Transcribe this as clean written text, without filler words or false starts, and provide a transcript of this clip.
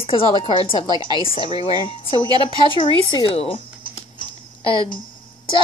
Because all the cards have like ice everywhere. So we got a Pachirisu, a